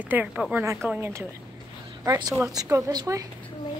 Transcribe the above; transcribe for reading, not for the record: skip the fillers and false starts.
There, but we're not going into it. Alright, so let's go this way.